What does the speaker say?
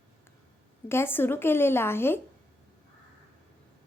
Gas सुरू केलेला आहे.